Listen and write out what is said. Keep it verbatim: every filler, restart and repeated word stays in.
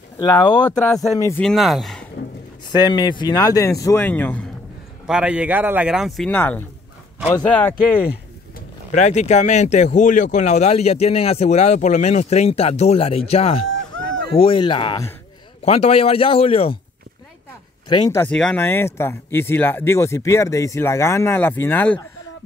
La otra semifinal. Semifinal de ensueño. Para llegar a la gran final. O sea que prácticamente Julio con la Odali ya tienen asegurado por lo menos treinta dólares ya. Juela. ¿Cuánto va a llevar ya, Julio? treinta. treinta si gana esta. Y si la, digo, si pierde y si la gana la final,